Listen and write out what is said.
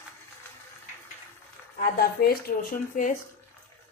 আদা পেস্ট, রসুন পেস্ট।